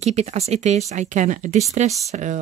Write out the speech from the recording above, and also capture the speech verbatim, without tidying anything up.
Keep it as it is. I can distress uh,